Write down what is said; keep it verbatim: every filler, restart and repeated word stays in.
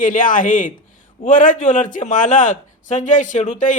केल्या आहेत. वरद ज्वेलर्सचे मालक संजय शेडुते.